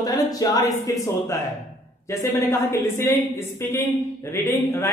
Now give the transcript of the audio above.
होता है ना, चार स्किल्स होता है। जैसे मैंने कहा कि listening, speaking, reading,